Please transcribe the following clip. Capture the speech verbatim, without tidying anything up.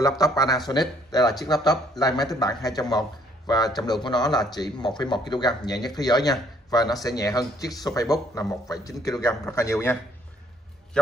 Laptop Panasonic, đây là chiếc laptop lai máy tính bảng hai trong một và trọng lượng của nó là chỉ một phẩy một ki lô gam, nhẹ nhất thế giới nha. Và nó sẽ nhẹ hơn chiếc Surface Book là một phẩy chín ki lô gam, rất là nhiều nha.